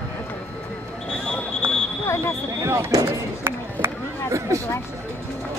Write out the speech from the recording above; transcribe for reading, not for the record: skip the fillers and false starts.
Well, and that's the thing. Like, we have like last year.